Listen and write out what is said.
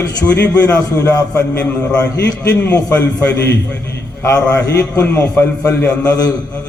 ശുരിബ്ന സുലാഫൻ മിൻ റഹീഖിൻ മുഫൽഫലി. ആ റഹീഖുൻ മുഫൽഫൽ എന്നത്